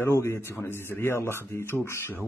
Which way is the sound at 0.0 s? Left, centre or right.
Left.